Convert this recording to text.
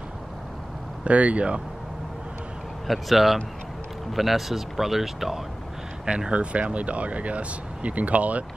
There you go. That's Vanessa's brother's dog and her family dog, I guess you can call it.